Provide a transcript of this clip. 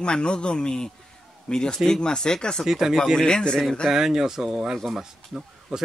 Nudum y Myriostigma secas. Sí, también tiene 30 años o algo más, ¿no? O sea,